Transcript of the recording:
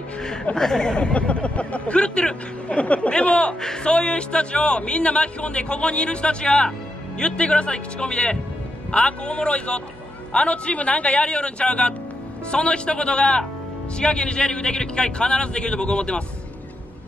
狂ってる。でもそういう人たちをみんな巻き込んで、ここにいる人たちが言ってください、口コミで。ああ、こうおもろいぞって、あのチームなんかやりよるんちゃうか、その一言が滋賀県に J リーグできる機会必ずできると僕は思ってます。